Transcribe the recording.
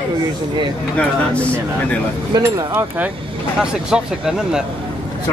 You're using here? No, that's Manila. Manila, okay. That's exotic then, isn't it?